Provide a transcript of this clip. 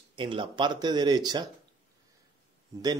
En la parte derecha de